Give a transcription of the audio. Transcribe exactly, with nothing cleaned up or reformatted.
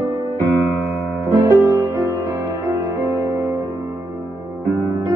(no speech)